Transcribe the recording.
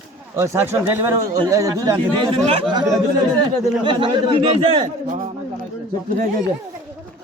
ওই suction delivery দুইটা।